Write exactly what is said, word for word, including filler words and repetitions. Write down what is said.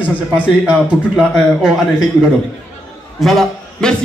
Ça s'est passé euh, pour toute la euh, o année feƴƴuɗo ɗo. Voilà, merci.